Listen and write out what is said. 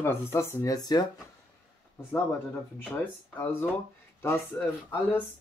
Was ist das denn jetzt hier? Was labert der da für einen Scheiß? Also, das alles.